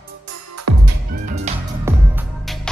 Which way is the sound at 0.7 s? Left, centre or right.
Right.